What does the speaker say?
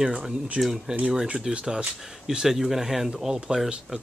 Here in June, and you were introduced to us. You said you were going to hand all the players a